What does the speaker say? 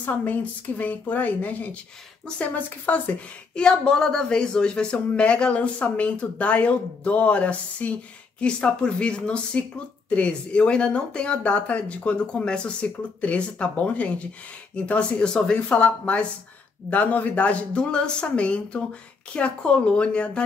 Lançamentos que vem por aí, né, gente? Não sei mais o que fazer. E a bola da vez hoje vai ser um mega lançamento da Eudora, sim, que está por vir no ciclo 13. Eu ainda não tenho a data de quando começa o ciclo 13, tá bom, gente? Então, assim, eu só venho falar mais da novidade do lançamento, que é a colônia da